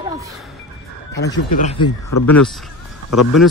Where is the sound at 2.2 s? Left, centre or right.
Centre.